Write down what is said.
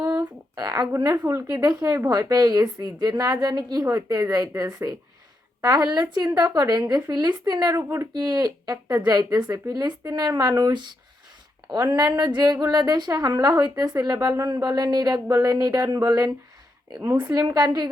আগুনের ফুলকি দেখে ভয় পেয়ে গেছি যে না জানি কি হইতে যাইতেছে। তাহলে চিন্তা করেন যে ফিলিস্তিনের উপর কি একটা যাইতেছে। ফিলিস্তিনের মানুষ, অন্যান্য যেগুলো দেশে হামলা হইতেছে, লেবানন বলেন, ইরাক বলেন, ইরান বলেন, মুসলিম কান্ট্রি।